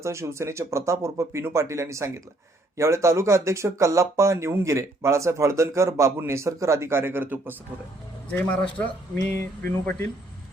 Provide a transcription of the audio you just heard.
शिवसेनेचे प्रताप उर्फ पिनू पाटील यांनी सांगितलं. यावेळी तालुका अध्यक्ष कल्लाप्पा निवंगिरे, बाळासाहेब हळदणकर, बाबू नेसरकर आदी कार्यकर्ते उपस्थित होते. जय महाराष्ट्र. मी पिनू पाटील.